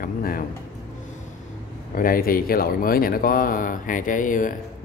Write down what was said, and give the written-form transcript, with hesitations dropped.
Cắm nào. Ở đây thì cái loại mới này nó có hai cái.